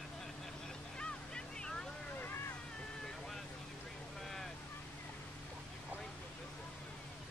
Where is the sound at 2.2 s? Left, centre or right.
Left.